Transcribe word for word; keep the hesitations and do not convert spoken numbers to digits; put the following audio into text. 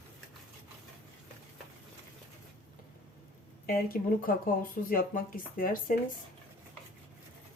Eğer ki bunu kakaosuz yapmak isterseniz.